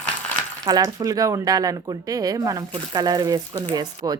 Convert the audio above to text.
కలర్ఫుల్గా ఉండాలనుకుంటే మనం ఫుడ్ కలర్ వేసుకొని వేసుకోవచ్చు.